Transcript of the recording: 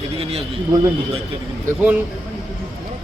কি বলবেন বিষয়টা? দেখুন।